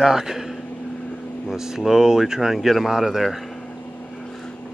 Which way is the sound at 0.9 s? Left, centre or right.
Left.